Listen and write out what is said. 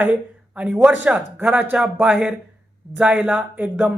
आहे आणि वर्षाच घराच्या बाहेर जायला एकदम.